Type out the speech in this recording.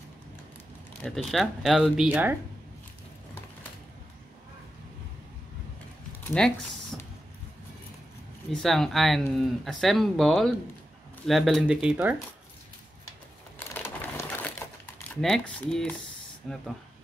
Ito siya, LDR. Next, isang unassembled level indicator. Next is, ano to?